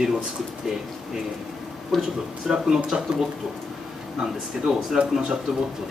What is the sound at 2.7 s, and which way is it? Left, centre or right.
Speech, centre.